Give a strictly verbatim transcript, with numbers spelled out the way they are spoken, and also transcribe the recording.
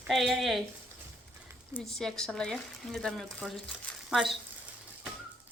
Ej, ej, ej. Widzicie, jak szaleje? Nie da mi otworzyć. Masz.